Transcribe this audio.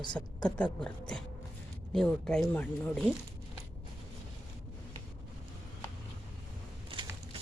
ಸಖತ್ತಾಗಿ ಬರುತ್ತೆ. ನೀವು ಟ್ರೈ ಮಾಡಿ ನೋಡಿ.